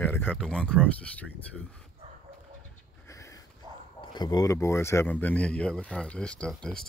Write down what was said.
Gotta cut the one across the street too. The Kubota boys haven't been here yet. Look how this stuff.